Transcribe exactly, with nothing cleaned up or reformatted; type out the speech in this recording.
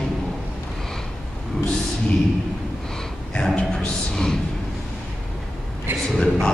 People who see and perceive, so that